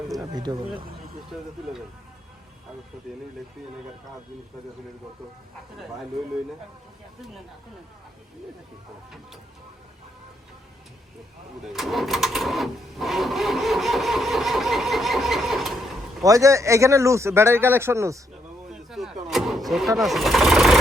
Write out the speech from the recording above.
Video. তুলে যান কাগজপাতি এনে লেখছি, এনে কাজ জিনিসপাতি আসলে কত ভাই লই লই না। ওই যে এখানে loose, battery collection loose, চোখটা না।